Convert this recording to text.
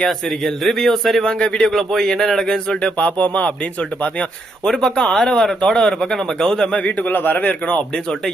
Serial review. சரி வாங்க வீடியோக்குள்ள போய் என்ன நடக்குதுன்னு சொல்லிட்டு பாப்போமா அப்படின்னு சொல்லிட்டு பாத்தீங்கன்னா, ஒரு பக்கம் ஆரவாரத்தோட ஒரு பக்கம் நம்ம கௌதம வீட்டுக்குள்ள வரவேற்கணும் அப்படின்னு சொல்லிட்டு.